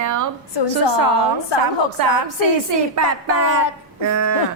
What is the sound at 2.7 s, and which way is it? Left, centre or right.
Livestock, right.